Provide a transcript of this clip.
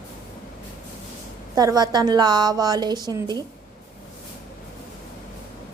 తర్వాత అందులో ఆవాలు వేసింది.